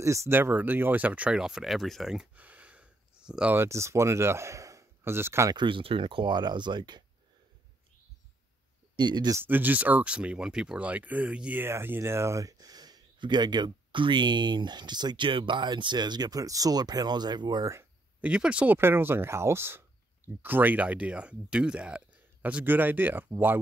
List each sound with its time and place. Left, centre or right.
0.0 s speech: right
0.3 s speech: right
1.4 s speech: centre
2.3 s a sound: right
3.5 s speech: right
5.0 s speech: right
6.2 s speech: right
8.9 s speech: right
9.4 s speech: right
18.2 s speech: centre
18.8 s speech: right